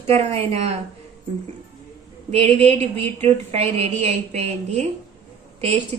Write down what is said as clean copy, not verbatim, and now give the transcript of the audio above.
రుచికరమైన వేడి వేడి beetroot fry ready అయిపోయింది. టేస్ట్.